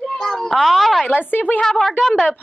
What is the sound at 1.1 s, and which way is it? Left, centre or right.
Speech, left.